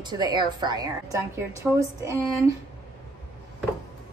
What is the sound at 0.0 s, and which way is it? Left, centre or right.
A woman's voice, centre.